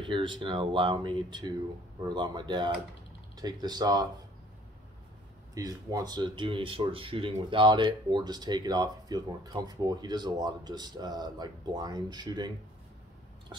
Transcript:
Here's going to allow me to, or allow my dad, take this off. He wants to do any sort of shooting without it, or just take it off. He feels more comfortable. He does a lot of just like blind shooting.